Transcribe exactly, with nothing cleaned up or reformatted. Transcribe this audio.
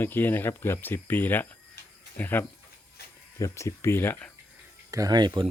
มื่อกี้นะครับ เกือบสิบปีแล้ว นะครับ เกือบสิบปีแล้ว ก็ให้ผล